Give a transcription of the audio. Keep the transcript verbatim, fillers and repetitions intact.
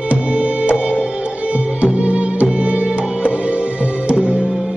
(no speech)